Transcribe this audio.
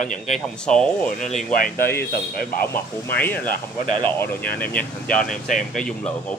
Những cái thông số rồi nó liên quan tới từng cái bảo mật của máy là không có để lộ được nha anh em nha. Anh cho anh em xem cái dung lượng.